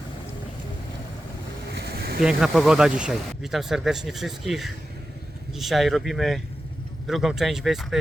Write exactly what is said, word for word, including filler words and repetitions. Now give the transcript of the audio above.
Piękna pogoda dzisiaj. Witam serdecznie wszystkich. Dzisiaj robimy drugą część wyspy.